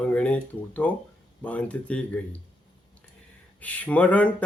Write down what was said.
આંગણે તું તો બાંધતી ગઈ. સ્મરણ.